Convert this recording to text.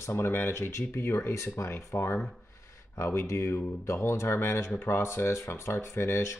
Someone to manage a GPU or ASIC mining farm. We do the whole entire management process from start to finish.